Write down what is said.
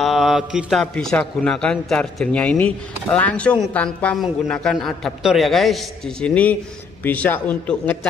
Kita bisa gunakan chargernya ini langsung tanpa menggunakan adaptor ya guys. Di sini bisa untuk ngecas.